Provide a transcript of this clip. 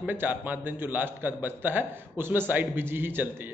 में 4-5 दिन जो लास्ट का बचता है उसमें साइट बिजी ही चलती है।